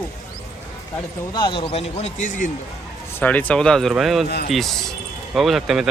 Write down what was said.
14,500 रुपयांनी कोणी 30 घेईन. 14,500 रुपये 30. बघू शकता मित्रांनो.